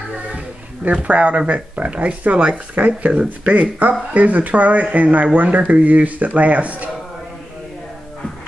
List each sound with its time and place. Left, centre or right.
0.8 s speech: right